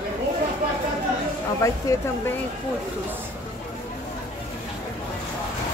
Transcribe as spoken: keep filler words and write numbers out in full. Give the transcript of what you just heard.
Ó, vai ter também curtos.